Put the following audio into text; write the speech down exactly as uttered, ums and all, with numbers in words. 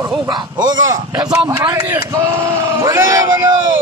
होगा होगा। ऐसा मानिए। बोलो बोलो।